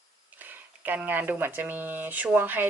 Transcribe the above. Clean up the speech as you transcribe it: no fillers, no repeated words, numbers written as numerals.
การงานดูเหมือนจะมีช่วงให้